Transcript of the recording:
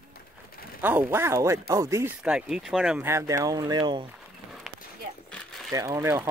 Oh wow! What? Oh, these, like, each one of them have their own little. Yes. Their own little.